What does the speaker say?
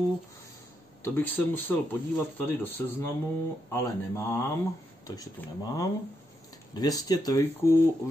To bych se musel podívat tady do seznamu, ale nemám, takže to nemám. 203.